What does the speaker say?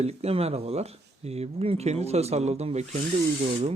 Öncelikle merhabalar. Bugün kendi tasarladığım ve kendi uyguladığım